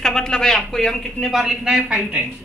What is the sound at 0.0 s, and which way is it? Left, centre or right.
Speech, centre.